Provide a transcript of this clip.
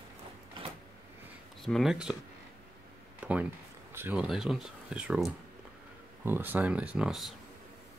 So my next point, see all of these ones? These are all the same, these nice.